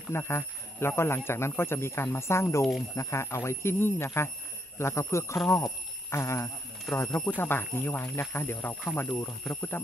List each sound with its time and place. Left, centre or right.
0.1 s speech: left